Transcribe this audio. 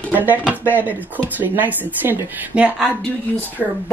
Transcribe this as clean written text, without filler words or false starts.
And let these bad babies cook till they're nice and tender. Now, I do use pure